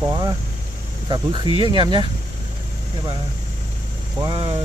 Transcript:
Có cả túi khí anh em nhé. Và có.